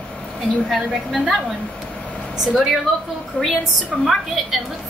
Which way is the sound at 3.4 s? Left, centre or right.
Centre.